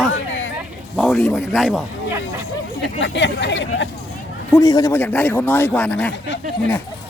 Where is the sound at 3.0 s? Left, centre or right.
Left.